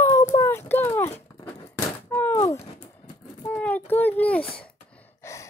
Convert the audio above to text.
Oh my god. Oh my goodness.